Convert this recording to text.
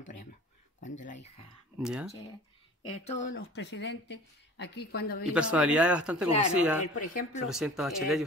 Supremo, cuando la hija. ¿Ya? Todos los presidentes aquí cuando vino. Y personalidades bastante conocidas. Por ejemplo, la presidenta Bachelet.